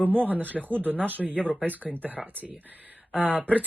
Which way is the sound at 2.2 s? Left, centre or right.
Centre.